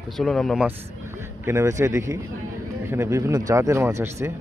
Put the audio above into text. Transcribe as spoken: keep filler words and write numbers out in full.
তো চলুন আমরা মাছ কেনা বেচে দেখি। এখানে বিভিন্ন জাতের মাছ আসছে।